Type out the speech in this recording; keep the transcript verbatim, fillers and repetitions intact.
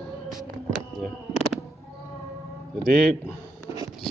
Ya. Jadi.